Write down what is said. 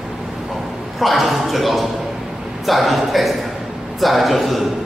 哦，Prime 就是最高级的，再来就是 Test，再来就是。